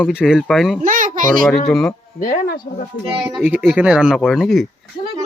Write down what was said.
কিছু হেল্প পায়নি ঘর বাড়ির জন্য? এখানে রান্না করে নাকি?